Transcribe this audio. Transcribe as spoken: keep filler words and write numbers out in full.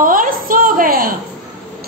और सो गया।